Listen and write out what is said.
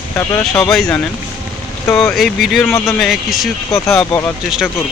আপনারা সবাই জানেন। তো এই ভিডিওর মাধ্যমে কিছু কথা বলার চেষ্টা করব।